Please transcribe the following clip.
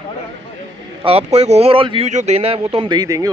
आपको एक overall view जो देना है वो तो हम दे ही देंगे।